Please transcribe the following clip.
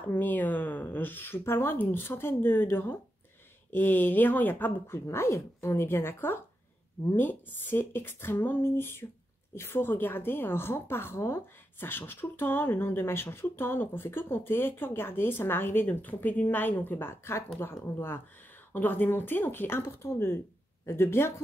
Mais je suis pas loin d'une centaine de rangs. Et les rangs, il n'y a pas beaucoup de mailles, on est bien d'accord, mais c'est extrêmement minutieux. Il faut regarder rang par rang, ça change tout le temps, le nombre de mailles change tout le temps, donc on fait que compter, que regarder. Ça m'est arrivé de me tromper d'une maille, donc bah, crac, on doit redémonter. Donc il est important de bien compter.